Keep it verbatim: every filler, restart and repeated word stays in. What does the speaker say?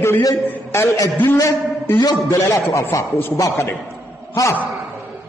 Geliyey aladila iyo dalaalaat alalfaad oo isku baab ka dhigay. Khalaas.